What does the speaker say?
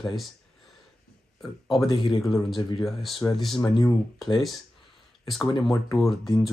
Place. अबदेखि regular हुन्छ video. I swear, this is my new place. यसको पनि म टुर दिन्छु।